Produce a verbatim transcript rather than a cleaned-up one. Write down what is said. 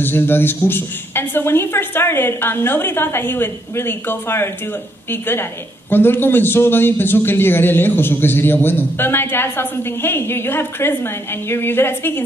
Él da discursos. And so when he first started, um, nobody thought that he would really go far or do be good at it. Cuando él comenzó, nadie pensó que él llegaría lejos o que sería bueno. But my dad saw something. Hey, you, you have charisma and, and you're, you're good at speaking.